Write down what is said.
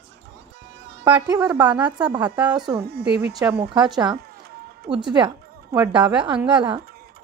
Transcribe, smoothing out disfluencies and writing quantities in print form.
पाठीवर बाणाचा भाता असून देवीच्या मुखाच्या उजव्या व डाव्या अंगाला.